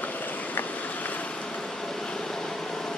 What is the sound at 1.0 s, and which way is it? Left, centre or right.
Vehicle, left.